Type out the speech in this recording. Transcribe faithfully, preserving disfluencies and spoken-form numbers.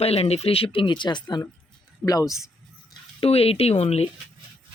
రూపాయలండి, free shipping ఇచ్చేస్తాను. Blouse two eighty only.